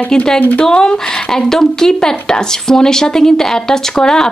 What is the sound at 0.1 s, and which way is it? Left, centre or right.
Speech, centre.